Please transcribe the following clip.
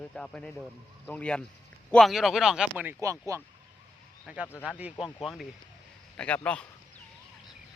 รือจะเอาไปในเดินโรงเรียนกว้างอยู่ดอกพี่น้องครับมื้อนี้กว้างกว้าง นะครับ สถานที่กว้างขวางดี นะครับเนาะ